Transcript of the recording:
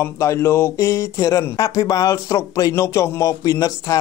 ដោយលោកអ៊ីធីរិន អភិបាលស្រុកព្រៃនប់ ចុះមកពិនិត្យស្ថា